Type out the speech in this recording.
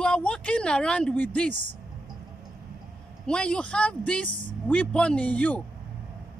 Are walking around with this. When you have this weapon in you,